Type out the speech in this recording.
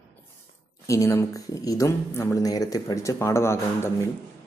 ഇനി നമുക്ക് ഇതും നമ്മൾ നേരത്തെ പഠിച്ച പാഠഭാഗവും തമ്മിൽ.